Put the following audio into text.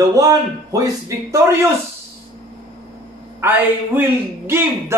The one who is victorious, I will give the